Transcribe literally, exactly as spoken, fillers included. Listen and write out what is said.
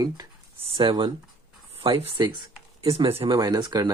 Seven five six इसमें से हमें माइनस करना।